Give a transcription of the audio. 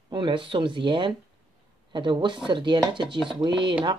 ومعسو مزيان. هذا هو السر ديالها، تتجي زوينة.